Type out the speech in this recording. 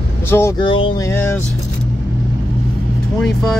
This old girl only has 25.